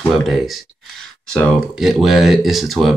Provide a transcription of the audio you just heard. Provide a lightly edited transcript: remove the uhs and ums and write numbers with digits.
12 days. So it's a 12.